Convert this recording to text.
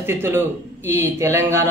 పరిస్థితులు ఈ తెలంగాణ.